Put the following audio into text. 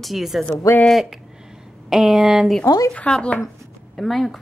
To use as a wick. And the only problem, am I